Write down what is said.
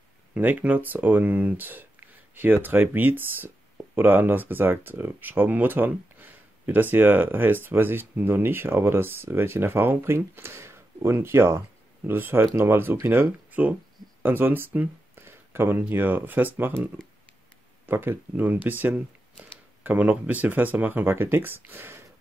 Neck Nuts und hier drei Beads oder anders gesagt Schraubenmuttern. Wie das hier heißt, weiß ich noch nicht, aber das werde ich in Erfahrung bringen. Und ja, das ist halt ein normales Opinel, so. Ansonsten kann man hier festmachen, wackelt nur ein bisschen, kann man noch ein bisschen fester machen, wackelt nichts.